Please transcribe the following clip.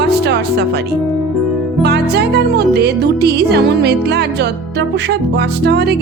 Watch tower safari. 5 জায়গার মধ্যে দুটি, যেমন মেতলা আর যাত্রাপ্রসাদ ওয়াচ টাওয়ারে।